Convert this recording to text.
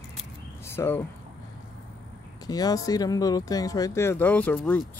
So, can y'all see them little things right there? Those are roots.